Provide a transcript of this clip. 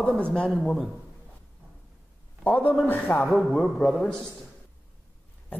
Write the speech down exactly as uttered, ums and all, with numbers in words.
Adam is man and woman. Adam and Chava were brother and sister. And